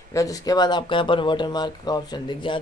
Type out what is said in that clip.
Guys उसके बाद आपको यहाँ पर वाटर मार्क का ऑप्शन दिख जाता।